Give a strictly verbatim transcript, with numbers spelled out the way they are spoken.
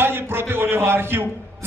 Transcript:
Проти олігархів.